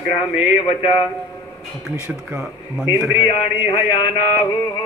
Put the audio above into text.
ग्रहमेव च। उपनिषद का मंत्र है। इंद्रियाणि हयानाहुः।